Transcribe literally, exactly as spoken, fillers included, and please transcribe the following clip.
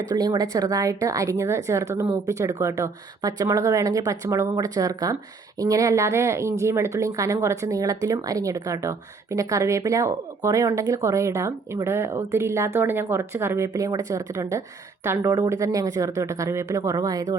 വെളുത്തുള്ളിയും കൂടെ ചെറുതായിട്ട് അരിഞ്ഞത് ചേർത്തൊന്ന് മൂപ്പിച്ചെടുക്കുക കേട്ടോ. പച്ചമുളക് വേണമെങ്കിൽ പച്ചമുളകും കൂടെ ചേർക്കാം. ഇങ്ങനെ അല്ലാതെ ഇഞ്ചിയും വെളുത്തുള്ളിയും കനം കുറച്ച് നീളത്തിലും അരിഞ്ഞെടുക്കാം കേട്ടോ. പിന്നെ കറിവേപ്പില കുറേ ഉണ്ടെങ്കിൽ കുറേ ഇടാം. ഇവിടെ ഒത്തിരി ഇല്ലാത്തതുകൊണ്ട് ഞാൻ കുറച്ച് കറിവേപ്പിലയും കൂടെ ചേർത്തിട്ടുണ്ട്. തണ്ടോട് കൂടി തന്നെ അങ്ങ് ചേർത്ത് കേട്ടോ, കറിവേപ്പില കുറവായതുകൊണ്ട്.